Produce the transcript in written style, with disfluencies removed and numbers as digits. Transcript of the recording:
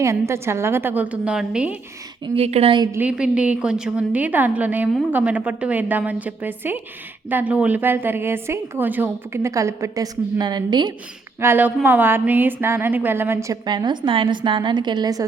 ఎంత చల్లగా తగులుతుందో అండి. ఇంక ఇక్కడ ఇడ్లీ పిండి కొంచెం ఉంది, దాంట్లోనేమో ఇంకా మినపట్టు వేద్దామని చెప్పేసి దాంట్లో ఉల్లిపాయలు తరిగేసి కొంచెం ఉప్పు కింద కలిపి పెట్టేసుకుంటున్నానండి. ఆ లోపు మా వారిని స్నానానికి వెళ్ళమని చెప్పాను. ఆయన స్నానానికి వెళ్ళేసి.